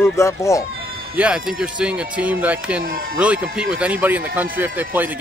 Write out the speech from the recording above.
Move that ball. Yeah, I think you're seeing a team that can really compete with anybody in the country if they play the